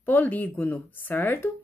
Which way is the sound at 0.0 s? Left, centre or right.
Left.